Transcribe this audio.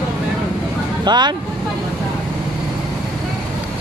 Saan?